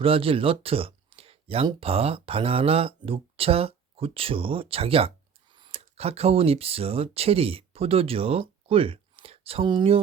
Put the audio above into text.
브라질 너트, 양파, 바나나, 녹차, 고추, 작약, 카카오 닙스, 체리, 포도주, 꿀, 석류,